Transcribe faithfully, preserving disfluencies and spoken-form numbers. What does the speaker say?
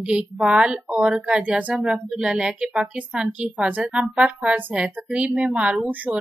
इकबाल और कायद आज़म रहमतुल्लाह अलैह के पाकिस्तान की हिफाजत हम पर फर्ज है। तकरीब में मारूफ।